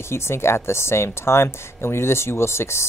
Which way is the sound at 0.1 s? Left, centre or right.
Left.